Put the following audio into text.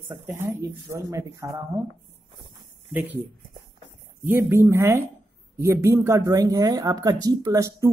सकते हैं, ये ड्राइंग मैं दिखा रहा हूं। देखिए ये बीम है, ये बीम का ड्राइंग है आपका G+2।